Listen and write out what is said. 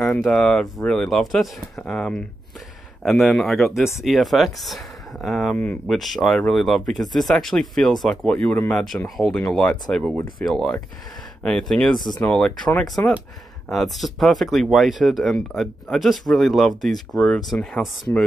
And I've really loved it. And then I got this EFX, which I really love because this actually feels like what you would imagine holding a lightsaber would feel like. Only thing is, there's no electronics in it. It's just perfectly weighted, and I just really love these grooves and how smooth